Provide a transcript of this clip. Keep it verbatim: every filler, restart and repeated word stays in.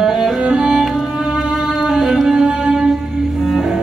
(no speech)